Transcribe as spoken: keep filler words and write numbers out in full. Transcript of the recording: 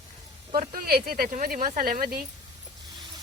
परतून घ्यायचे त्याच्यामध्ये मसाल्यामध्ये.